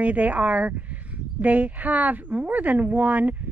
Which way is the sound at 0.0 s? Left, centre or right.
Right.